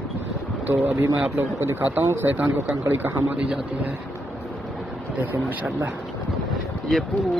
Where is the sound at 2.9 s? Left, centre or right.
Right.